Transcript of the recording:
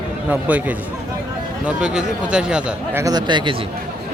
90 KG, 90 KG 85,000, 1000 টাকা KG.